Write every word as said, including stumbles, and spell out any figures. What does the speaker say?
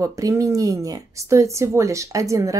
Применения. Стоит всего лишь один раз.